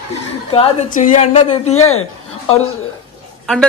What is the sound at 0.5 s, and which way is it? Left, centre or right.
A woman's voice, centre.